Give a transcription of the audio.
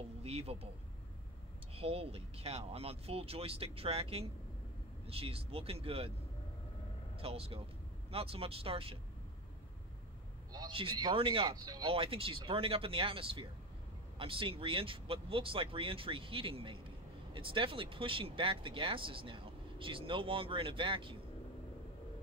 Unbelievable. Holy cow. I'm on full joystick tracking, and she's looking good. Telescope. Not so much Starship. She's burning up. Oh, I think she's burning up in the atmosphere. I'm seeing re-entry, what looks like re-entry heating, maybe. It's definitely pushing back the gases now. She's no longer in a vacuum.